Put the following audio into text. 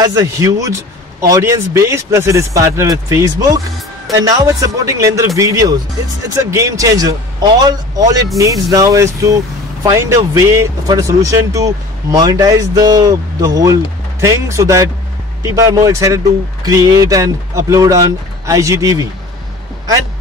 Has a huge audience base, plus it is partnered with Facebook, and now it's supporting lengther videos. It's a game changer. All it needs now is to find a way for a solution to monetize the whole thing so that people are more excited to create and upload on IGTV. And